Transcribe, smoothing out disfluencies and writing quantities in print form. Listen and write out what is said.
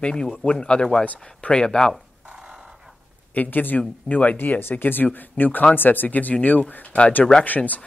maybe you wouldn't otherwise pray about. It gives you new ideas. It gives you new concepts. It gives you new directions